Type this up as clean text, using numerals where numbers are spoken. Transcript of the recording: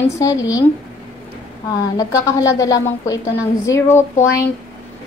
Selling, nagkakahalaga lamang po ito ng 0.